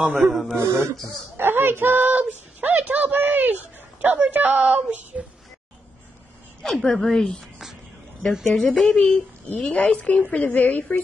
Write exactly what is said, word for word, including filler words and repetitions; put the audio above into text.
Comment on that. That's just... Hi, Tobes. Hi, Tobers. Tober Tobes. Hi, Bubbers. Look, there's a baby eating ice cream for the very first